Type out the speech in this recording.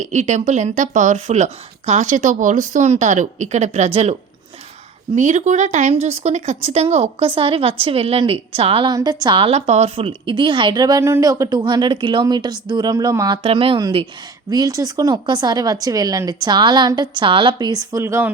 ఈ టెంపుల్ ఎంత పవర్ఫుల్, కాశీతో పోలుస్తూ ఉంటారు ఇక్కడ ప్రజలు. మీరు కూడా టైం చూసుకొని ఖచ్చితంగా ఒక్కసారి వచ్చి వెళ్ళండి. చాలా అంటే చాలా పవర్ఫుల్. ఇది హైదరాబాద్ నుండి ఒక 200 కిలోమీటర్స్ దూరంలో మాత్రమే ఉంది. వీలు చూసుకొని ఒక్కసారి వచ్చి వెళ్ళండి. చాలా అంటే చాలా పీస్ఫుల్గా.